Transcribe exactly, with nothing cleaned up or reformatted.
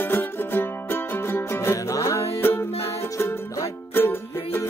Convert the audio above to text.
Then I imagined I could hear you.